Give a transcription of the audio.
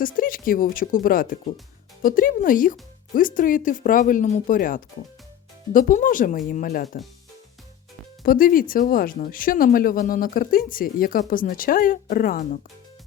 Сестрички і вовчику-братику потрібно їх вистроїти в правильному порядку. Допоможемо їм, малята. Подивіться уважно, що намальовано на картинці, яка позначає ранок.